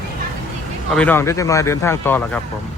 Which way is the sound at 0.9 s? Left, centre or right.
Centre.